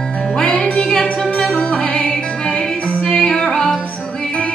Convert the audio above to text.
And when you get to middle age, they say you're obsolete.